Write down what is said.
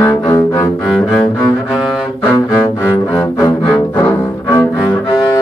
(no speech)